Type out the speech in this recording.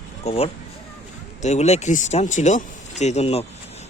কবর। তো এগুলাই খ্রিস্টান ছিল, সেই জন্য।